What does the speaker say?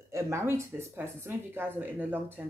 married to this person. Some of you guys are in a long-term